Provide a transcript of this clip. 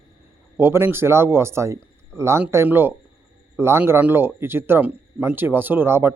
Openings ఎలాగూ వస్తాయి. Long రన్లో ఈ చిత్రం మంచి వసూలు.